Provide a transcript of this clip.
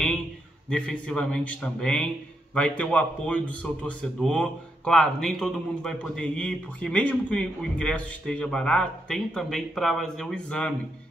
Defensivamente também. Vai ter o apoio do seu torcedor. Claro, nem todo mundo vai poder ir, porque mesmo que o ingresso esteja barato, tem também para fazer o exame.